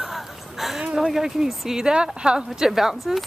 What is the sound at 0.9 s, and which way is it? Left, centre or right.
Speech, centre.